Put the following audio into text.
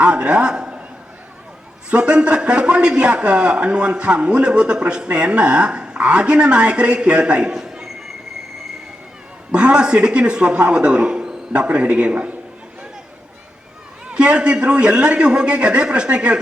ಆದ್ರ ಸ್ವತಂತ್ರ ಕಳ್ಕೊಂಡಿದ್ಯಾಕ ಅನ್ನುವಂಥ ಮೂಲಭೂತ ಪ್ರಶ್ನೆಯನ್ನ ಆಗಿನ ನಾಯಕರಿಗೆ ಕೇಳ್ತಾ ಇದ್ರು. ಬಹಳ ಸಿಡುಕಿನ ಸ್ವಭಾವದವರು ಡಾಕ್ಟರ್ ಹೆಡ್ಗೇವಾರ್. ಕೇಳ್ತಿದ್ರು, ಎಲ್ಲರಿಗೂ ಹೋಗಿ ಅದೇ ಪ್ರಶ್ನೆ ಕೇಳ್ತಿದ್ರು.